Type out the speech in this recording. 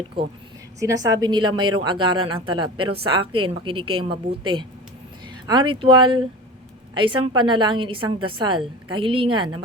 Ko. Sinasabi nila mayroong agaran ang talab, pero sa akin, makinig kayong mabuti. Ang ritual ay isang panalangin, isang dasal, kahilingan na.